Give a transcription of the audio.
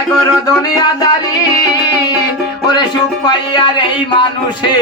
করো দুনিয়াদারি, ওরে সুখ পাই আর এই মানুষে।